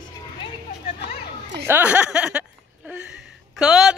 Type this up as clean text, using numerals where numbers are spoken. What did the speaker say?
Cold.